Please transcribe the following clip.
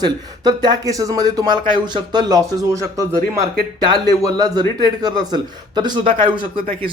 असेल तर त्या केसेसमध्ये तुम्हाला काय होऊ शकतं? लॉसेस होऊ शकतं. जरी मार्केट त्या लेवलला जरी ट्रेड करत असेल तरी सुद्धा काय होऊ शकतं त्या केसेस.